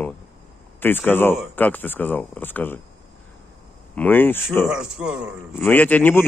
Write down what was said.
Ты сказал, Чего? Как ты сказал? Расскажи. Мы что? Рассказываю? Ну я тебя не буду.